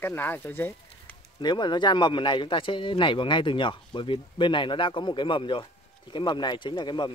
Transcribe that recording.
Cắt lá để cho dễ. Nếu mà nó ra mầm này chúng ta sẽ nảy vào ngay từ nhỏ, bởi vì bên này nó đã có một cái mầm rồi. Thì cái mầm này chính là cái mầm.